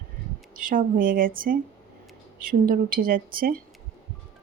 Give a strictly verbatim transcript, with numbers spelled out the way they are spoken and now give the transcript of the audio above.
সব হয়ে গেছে, সুন্দর উঠে যাচ্ছে।